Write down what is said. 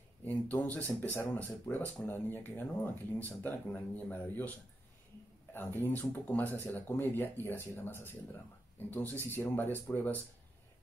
Entonces empezaron a hacer pruebas con la niña que ganó, Angelini Santana, que es una niña maravillosa. Angelini es un poco más hacia la comedia y Graciela más hacia el drama. Entonces hicieron varias pruebas.